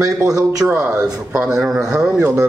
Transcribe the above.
Maplehill Drive. Upon entering a home, you'll notice